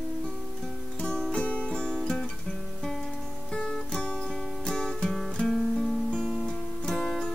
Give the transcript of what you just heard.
(no speech)